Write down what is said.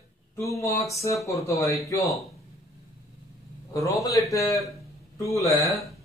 2 marks பொறுத்த வரைக்கும் Roman letter 2ல.